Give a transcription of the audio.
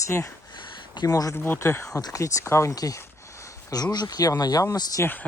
Які можуть бути. Отакий цікавенький жужик є в наявності.